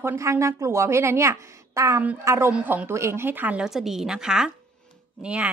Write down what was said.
ค่อนข้างน่ากลัวเพราะฉะนั้นเนี่ยตามอารมณ์ของตัวเองให้ทันแล้วจะดีนะคะ เนี่ย